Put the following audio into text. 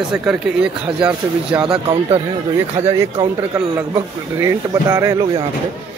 ऐसे करके 1000 से भी ज़्यादा काउंटर है, जो 1001 काउंटर का लगभग रेंट बता रहे हैं लोग यहाँ पे।